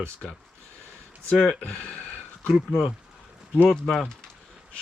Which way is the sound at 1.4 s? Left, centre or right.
Left.